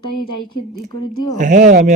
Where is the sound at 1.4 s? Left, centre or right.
Right.